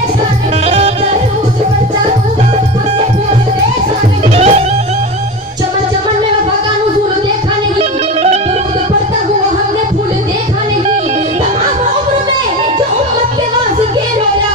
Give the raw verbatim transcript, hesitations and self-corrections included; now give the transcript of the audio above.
देखा नहीं, दरूद पढ़ता हुआ हमने फूल देखा नहीं। चमन चमन में वफा का नुज़ूल देखा नहीं, दुरूद पढ़ता हुआ हमने फूल देखा नहीं। तमाम उम्र में जो उम्मत के वास्ते रोया।